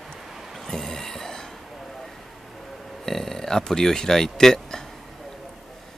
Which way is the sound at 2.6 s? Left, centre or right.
Centre.